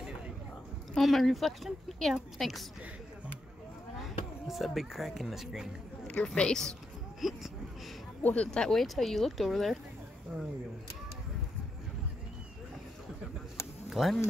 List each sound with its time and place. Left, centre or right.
1.0 s speech: centre
4.0 s speech: centre
6.0 s a woman's voice: centre
7.2 s speech: centre
8.2 s speech: left
8.5 s speech: centre
10.3 s speech: right
13.8 s speech: centre